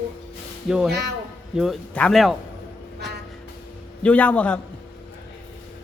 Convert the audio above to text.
อยู่ ยาว อยู่ถามแล้ว มา อยู่ยาวบ่ครับ